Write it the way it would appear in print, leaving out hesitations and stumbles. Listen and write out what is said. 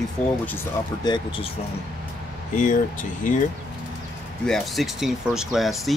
Which is the upper deck, which is from here to here. You have 16 first class seats.